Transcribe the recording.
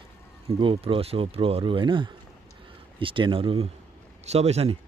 GoPro सोप्रोहरू होइन, स्ट्यान्डहरू सबै छ नि।